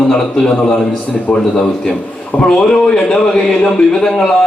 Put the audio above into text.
നടത്തുക എന്നുള്ളതാണ് വിൻസെന്റ് പോളിന്റെ ദൗത്യം. അപ്പോൾ ഓരോ ഇടവകയിലും വിവിധങ്ങളായ